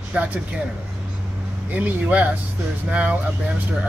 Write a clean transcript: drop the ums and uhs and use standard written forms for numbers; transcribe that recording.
That's in Canada. In the US, there's now a Bannister